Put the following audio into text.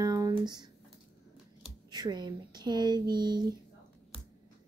Trey McKenney.